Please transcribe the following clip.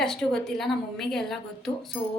ಅಷ್ಟು ಗೊತ್ತಿಲ್ಲ, ನಮ್ಮ ಮಮ್ಮಿಗೆ ಎಲ್ಲ ಗೊತ್ತು. ಸೊ.